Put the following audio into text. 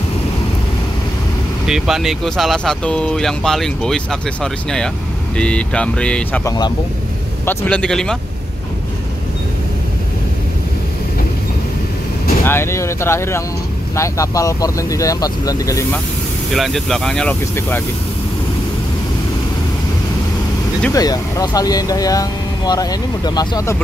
Di Paniku salah satu yang paling boys aksesorisnya ya di Damri cabang Lampung 4935. Nah, ini unit terakhir yang naik kapal Portlink 3 yang 4935. Dilanjut belakangnya logistik lagi. Ini juga ya, Rosalia Indah yang Muara ini udah masuk atau belum?